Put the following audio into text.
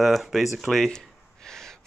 Basically.